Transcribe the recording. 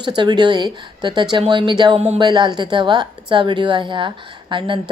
दिवसाचा व्हिडिओ आहे, तर त्याच्यामुळे मी जेव्हा मुंबईला आलते तेव्हाचा व्हिडिओ आहे हा. आणि नंतर.